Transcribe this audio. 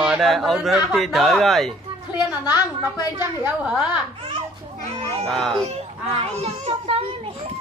ណែអូនរើទីត្រូវហើយ ឃ្លានអាហ្នឹងដល់ពេលអញ្ចឹងរាវហើ បាទ។ អើ។